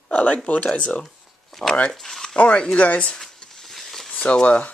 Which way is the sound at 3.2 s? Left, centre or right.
Centre.